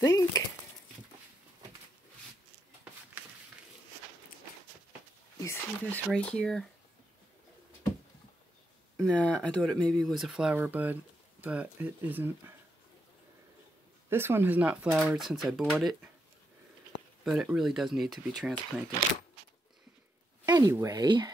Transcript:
Think you see this right here? Nah, I thought it maybe was a flower bud, but it isn't. This one has not flowered since I bought it, but it really does need to be transplanted. Anyway,